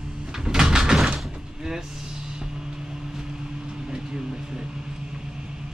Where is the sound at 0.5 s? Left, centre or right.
Centre.